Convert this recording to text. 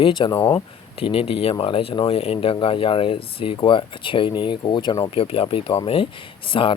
ကျွန်တော်ဒီနေ့ဒီရက်မှာလဲကျွန်တော်ရဲ့ index ကရတဲ့ဈေးကွက်အချိန်တွေကိုကျွန်တော်ပြောပြပေးသွားမယ်။စာ